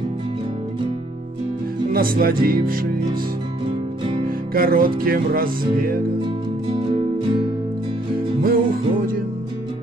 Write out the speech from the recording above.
Насладившись коротким разбегом, мы уходим.